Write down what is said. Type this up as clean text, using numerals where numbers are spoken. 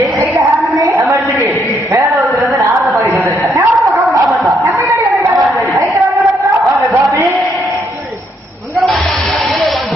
நம்ம இடத்துக்கு மேலோகத்திலிருந்து நாரத மாதிரி வந்திருக்காரு. ஆமாப்பா. வாங்க சாமி.